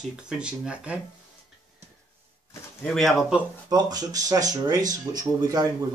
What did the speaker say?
Finishing that game. Here we have a box accessories, which will be going with